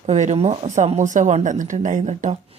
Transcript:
അപ്പോൾ വരുമ്പോൾ സമൂസ കൊണ്ടുവന്നിട്ടുണ്ടായിരുന്നു കേട്ടോ.